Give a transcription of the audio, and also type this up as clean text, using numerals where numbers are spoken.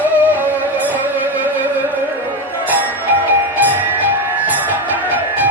(no speech)